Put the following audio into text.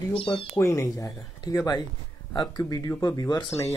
Video पर कोई नहीं जाएगा, ठीक है भाई, आपके वीडियो पर व्यूअर्स नहीं।